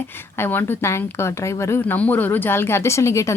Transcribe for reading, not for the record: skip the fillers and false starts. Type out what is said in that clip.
I want to thank driver. ನಮ್ಮೂರವರು, ಜಾಲ್ಗೆ ಅರ್ಧಶಳ್ಳಿ gate.